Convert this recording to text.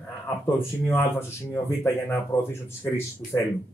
από το σημείο Α στο σημείο Β για να προωθήσω τις χρήσεις που θέλω.